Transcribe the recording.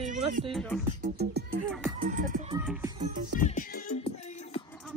Bracelets, genre. Attends.